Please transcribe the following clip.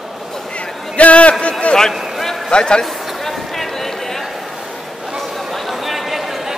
야, 끝, 끝. 타임. 나이 잘했어.